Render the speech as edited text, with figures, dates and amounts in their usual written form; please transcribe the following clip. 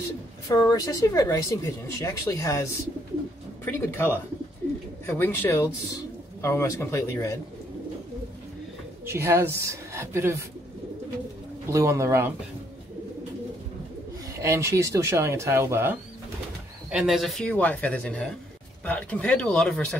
For a recessive red racing pigeon, she actually has pretty good colour. Her wing shields are almost completely red. She has a bit of blue on the rump, and she's still showing a tail bar. And there's a few white feathers in her. But compared to a lot of recessive